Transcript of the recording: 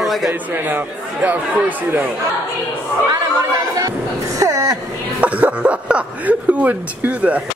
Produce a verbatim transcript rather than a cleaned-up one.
Your face right now. Yeah, of course you don't. Who would do that?